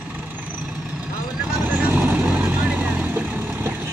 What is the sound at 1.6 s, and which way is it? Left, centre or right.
Vehicle, right.